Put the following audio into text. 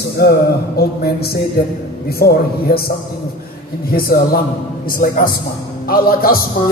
Old man said that before he has something in his lung. It's like asthma. I like asthma.